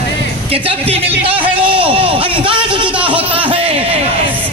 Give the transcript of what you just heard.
कि जब भी मिलता है वो अंदाज जुदा होता है।